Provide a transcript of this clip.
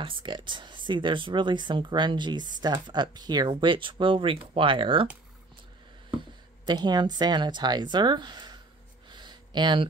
Basket. See, there's really some grungy stuff up here, which will require the hand sanitizer and